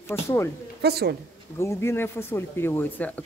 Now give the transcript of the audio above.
Фасоль. Фасоль. Голубиная фасоль переводится.